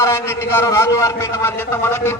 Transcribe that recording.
నారాయణ రెడ్డి గారు రాజువారిపేట వారి జత మొదటి.